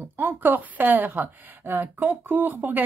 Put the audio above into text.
Encore faire un concours pour gagner.